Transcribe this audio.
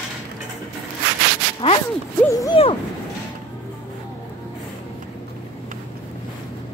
Ты ел.